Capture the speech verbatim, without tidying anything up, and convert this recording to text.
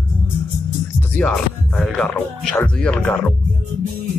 تزيار تاع الكارو، شحال زير الكارو.